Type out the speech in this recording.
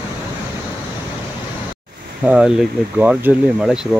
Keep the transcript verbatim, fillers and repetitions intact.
ಅಲ್ಲಿ ಗಾರ್ಜಲ್ಲಿ ಮಳೆ ಶುರು.